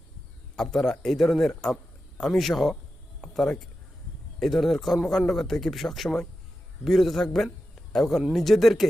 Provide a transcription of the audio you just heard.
আপনারা এই ধরনের আমি সহ আপনারা এই ধরনের কর্মকাণ্ড থেকে সবসময় বিরত থাকবেন এবং নিজেদেরকে।